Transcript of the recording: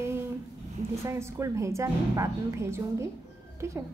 दिशा school भेजा नहीं, बाद में भेजूँगी, ठीक है।